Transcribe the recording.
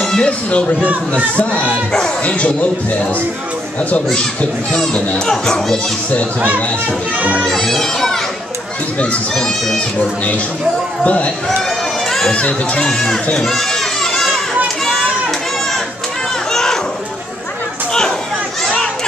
Missing over here from the side, Angel Lopez. I told her she couldn't come tonight because of what she said to me last week when we were here. She's been suspended for insubordination, but we'll see if it changes her tune.